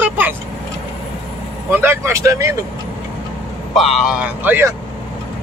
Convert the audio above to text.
Rapaz. Onde é que nós estamos indo? Pá, aí.